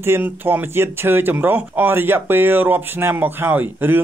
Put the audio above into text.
ធានធម្មជាតិឈើចម្រុះអស់រយៈពេលរាប់ឆ្នាំមកហើយ។ រឿង